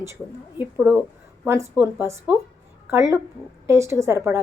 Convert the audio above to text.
ఇప్పుడు 1 స్పూన్ పసుపు, కళ్ళుప్పు టేస్ట్కి సరిపడా.